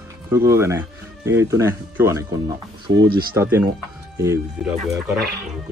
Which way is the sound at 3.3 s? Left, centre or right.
Centre.